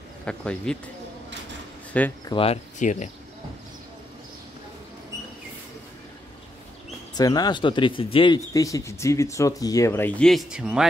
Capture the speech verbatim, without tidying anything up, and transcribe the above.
Такой вид с квартиры. Цена сто тридцать девять тысяч девятьсот евро. Есть маленький.